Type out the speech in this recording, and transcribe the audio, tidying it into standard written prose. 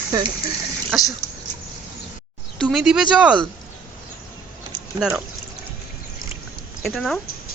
আসো, তুমি দিবে জল? দাঁড়াও, এটা নাও।